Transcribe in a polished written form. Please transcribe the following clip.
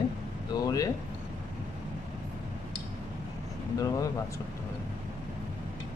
ধরে সুন্দরভাবে ভাঁজ করতে হবে।